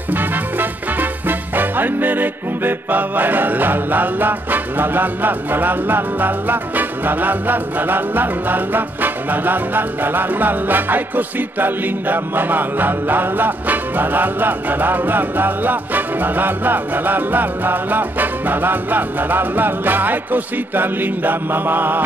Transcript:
Ay, merecumbe pa bailar, la la la la la la la la la la la la la la la la la la la la la la la la la. Ay, cosita linda, mamá, la la la la la la la la la la la la la la la la la la la la la la la la la. Ay, cosita linda, mamá.